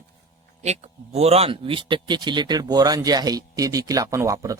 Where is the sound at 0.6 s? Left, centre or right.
Right.